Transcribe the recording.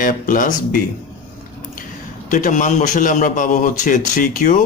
A plus B. তো এটা মান বসালে আমরা পাবো হচ্ছে 3 কিউব।